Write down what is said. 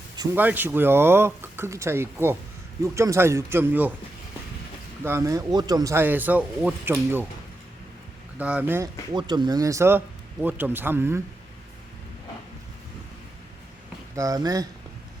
중갈치고요. 크기 차이 있고 6.4에서 6.6, 그 다음에 5.4에서 5.6, 그 다음에 5.0에서 5.3, 그 다음에